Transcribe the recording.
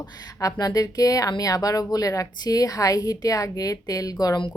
আপনাদেরকে আমি আবারও বলে রাখছি, হাই হিটে আগে তেল গরম।